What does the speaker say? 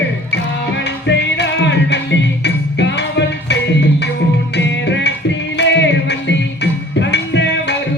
காவல் செய்தாள் வள்ளி, காவல் செய்யும் நேரத்திலே வள்ளி அந்த.